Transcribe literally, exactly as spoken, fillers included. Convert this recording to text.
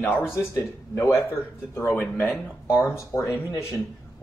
Not resisted, no effort to throw in men, arms, or ammunition.